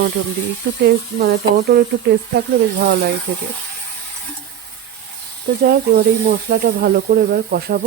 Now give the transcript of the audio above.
দিই, একটু টেস্ট, মানে টমেটোর একটু টেস্ট থাকলে বেশ ভালো লাগে খেতে। তো যাই হোক, এবার এই মশলাটা ভালো করে এবার কষাবো।